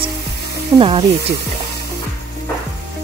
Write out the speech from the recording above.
ഒന്ന് ആവി കയറ്റിയെടുക്കാം.